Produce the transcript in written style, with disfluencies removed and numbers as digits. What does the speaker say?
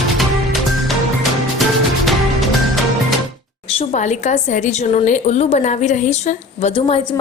શું પાલિકા શહેરીજનોને ઉલ્લુ બનાવી રહી છે? વધુ માહિતી.